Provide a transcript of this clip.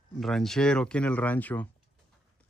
Ranchero aquí en el rancho.